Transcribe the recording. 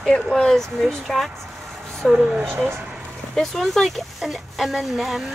It was Moosetracks. So delicious. This one's like an M&M.